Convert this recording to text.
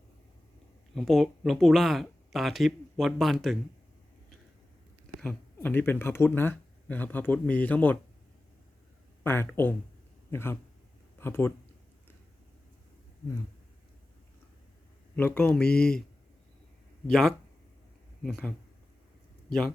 หลวงปู่ล่าตาทิพย์วัดบ้านตึง นะครับอันนี้เป็นพระพุทธนะครับพระพุทธมีทั้งหมด 8 องค์นะครับ พระพุทธ แล้วก็มี ยักษ์ นะครับ ยักษ์